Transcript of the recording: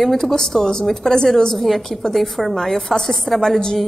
É muito gostoso, muito prazeroso vir aqui poder informar. Eu faço esse trabalho de